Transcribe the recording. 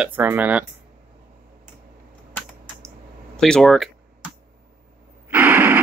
For a minute. Please work.